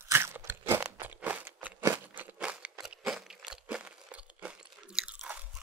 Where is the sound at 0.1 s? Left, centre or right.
Right.